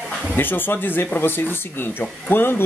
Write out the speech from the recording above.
Deixa eu só dizer para vocês o seguinte, ó, quando